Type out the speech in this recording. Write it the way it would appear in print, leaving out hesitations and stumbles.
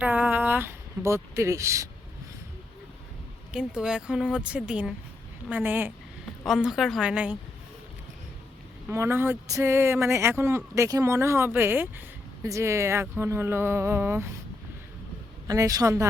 32, কিন্তু এখনো হচ্ছে দিন, মানে অন্ধকার হয় নাই মনে হচ্ছে। মানে এখন দেখে মনে হবে যে এখন হলো মানে সন্ধ্যা।